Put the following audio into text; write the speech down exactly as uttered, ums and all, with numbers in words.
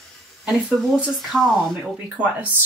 And if the water's calm, it will be quite a